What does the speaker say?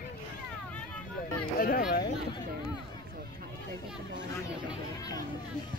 I know, right? And that's their net. So if they get the ball in there, they get a point.